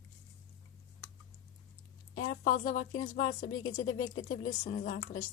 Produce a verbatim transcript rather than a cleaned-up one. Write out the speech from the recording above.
Eğer fazla vaktiniz varsa bir gecede bekletebilirsiniz arkadaşlar.